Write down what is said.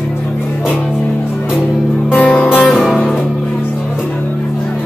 (no speech)